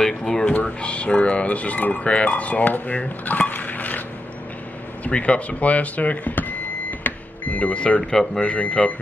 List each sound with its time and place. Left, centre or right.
0.0 s speech: centre
0.5 s speech: left
5.0 s speech: left
8.0 s speech: centre